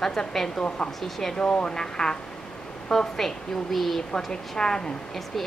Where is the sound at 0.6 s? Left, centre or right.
Left.